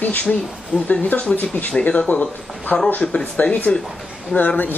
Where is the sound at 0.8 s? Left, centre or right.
Left.